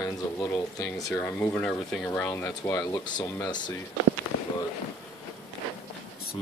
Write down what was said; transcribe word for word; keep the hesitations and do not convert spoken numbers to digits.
Kinds of little things here. I'm moving everything around, that's why it looks so messy. But some